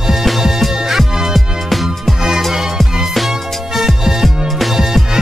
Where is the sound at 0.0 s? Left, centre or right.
Centre.